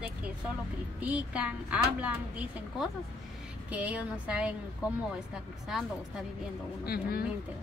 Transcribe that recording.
De que solo critican, hablan, dicen cosas que ellos no saben cómo está cruzando o está viviendo uno realmente.